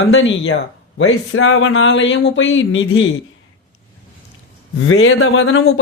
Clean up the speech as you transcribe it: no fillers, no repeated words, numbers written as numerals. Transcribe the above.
వందనీయ వైశ్రావణాలయముపై నిధి వేదవదనము.